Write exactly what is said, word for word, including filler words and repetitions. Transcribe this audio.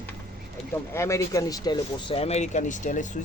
একদম আমেরিকান স্টাইলে পড়ছে, আমেরিকান স্টাইলে।